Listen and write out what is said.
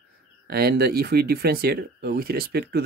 And if we differentiate with respect to